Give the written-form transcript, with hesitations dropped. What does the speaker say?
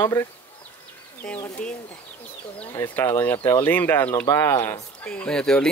¿Nombre? Teolinda. Ahí está, doña Teolinda nos va. Doña Teolinda.